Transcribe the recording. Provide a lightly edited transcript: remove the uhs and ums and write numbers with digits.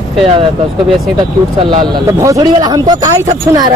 क्या याद आता है उसको भी ऐसे ही था, क्यूट सा लाल लाल। तो भोसड़ी वाला हमको का ही सब सुना रहा।